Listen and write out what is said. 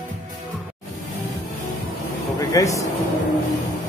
Okay guys.